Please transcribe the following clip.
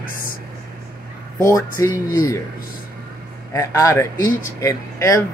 14 years. And out of each and every